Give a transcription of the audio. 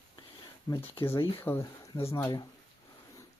Ми тільки заїхали, не знаю.